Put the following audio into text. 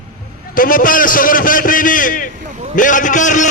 Thummapala sugar ఫ్యాక్టరీని మేము అధికారంలో.